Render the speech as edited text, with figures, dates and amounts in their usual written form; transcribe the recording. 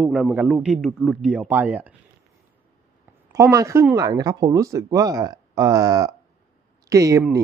กนั้นเหมือนกันลูกที่หลุดเดี่ยวไปอ่ะ พอมาครึ่งหลังนะครับผมรู้สึกว่า เกม